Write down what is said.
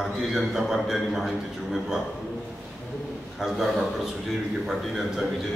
Bharatiya Janata party आणि महायुतीचे उमेदवार खासदार डॉक्टर सुजय विखे पाटील यांचा विजय.